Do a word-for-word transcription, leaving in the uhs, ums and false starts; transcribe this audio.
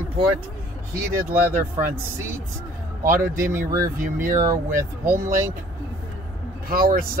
Put heated leather front seats, auto dimming rear view mirror with HomeLink, power.